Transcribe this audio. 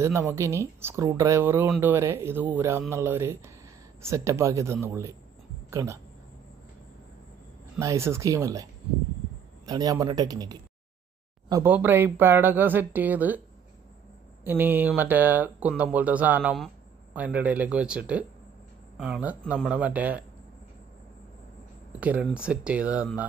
ഇത് നമുക്കിനി screw driver കൊണ്ട് വരെ ഇത് ഊരാമെന്നുള്ളൊരു സെറ്റപ്പാക്കി തന്നു പുള്ളി. കണ്ട, നൈസ് സ്കീമല്ലേ? ഇതാണ് ഞാൻ പറഞ്ഞ ടെക്നിക്ക്. അപ്പോൾ ബ്രേക്ക് പാഡൊക്കെ സെറ്റ് ചെയ്ത് ഇനി മറ്റേ കുന്തം പോലത്തെ സാധനം അതിന്റെ ഇടയിലേക്ക് വെച്ചിട്ട് ആണ് നമ്മുടെ മറ്റേ കിരൺ സെറ്റ് ചെയ്ത് തന്ന.